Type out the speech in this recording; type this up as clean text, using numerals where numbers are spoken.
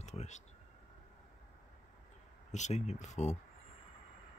Northwest. I've seen you before.